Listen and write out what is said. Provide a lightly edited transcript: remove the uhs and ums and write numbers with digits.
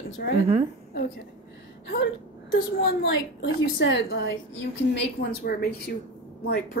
Right? Mm-hmm. Okay. How does one, like you said, like you can make ones where it makes you like